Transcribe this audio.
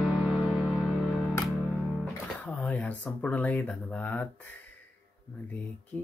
यार सम्पूर्णलाई धन्यवाद। मैले के।